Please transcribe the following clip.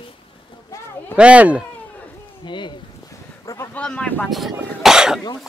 Kel! Hey. Bro, pagpakan mga bato.